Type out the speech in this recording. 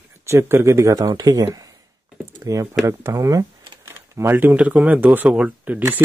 Check करके दिखाता हूँ, ठीक है। तो यहाँ पर रखता हूँ मैं मल्टीमीटर को, मैं 200 वोल्ट DC।